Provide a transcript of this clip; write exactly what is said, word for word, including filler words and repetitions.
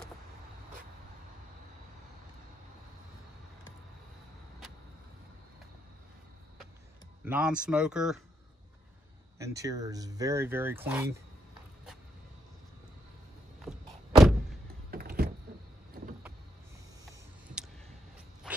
Non-smoker. Interior is very, very clean.